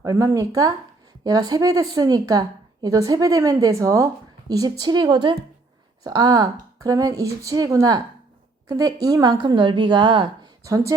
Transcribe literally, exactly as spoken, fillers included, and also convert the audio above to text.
얼마입니까? 얘가 세 배 됐으니까 얘도 세 배 되면 돼서 이십칠이거든? 그래서 아, 그러면 이십칠이구나. 근데 이만큼 넓이가 전체.